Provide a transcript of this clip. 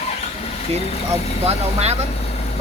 กินเอาตอนเอามามัน